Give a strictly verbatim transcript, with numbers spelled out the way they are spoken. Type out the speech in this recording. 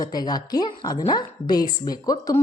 ಜೊತೆಗೆ ಹಾಕಿ ಅದನ್ನು ಬೇಯಿಸಬೇಕು. ತುಂಬ.